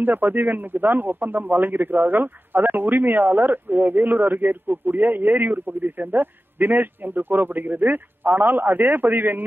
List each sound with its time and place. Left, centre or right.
0.0 s speech: right